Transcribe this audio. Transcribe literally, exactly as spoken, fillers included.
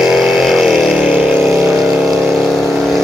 (no speech)